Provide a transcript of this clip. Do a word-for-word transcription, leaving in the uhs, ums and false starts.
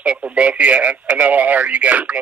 So for both of you, I, I know how hard you guys